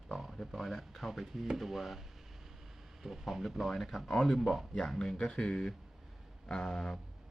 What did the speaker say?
ต่อเรียบร้อยแล้ว เข้าไปที่ตัวคอมเรียบร้อยนะครับ อ๋อ ลืมบอกอย่างหนึ่งก็คือ